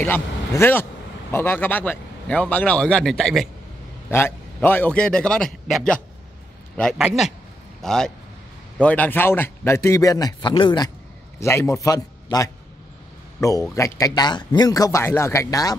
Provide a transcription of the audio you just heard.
75. Thế thôi, báo cáo các bác vậy. Nếu bác nào ở gần thì chạy về. Đấy, rồi ok, đây các bác này, đẹp chưa? Đấy, bánh này. Đấy. Rồi đằng sau này, đây ti bên này, phẳng lư này, dày một phần. Đây. Đổ gạch cách đá, nhưng không phải là gạch đá.